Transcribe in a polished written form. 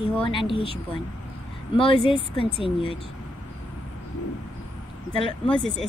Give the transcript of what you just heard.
Sihon and Heshbon. Moses continued. Moses is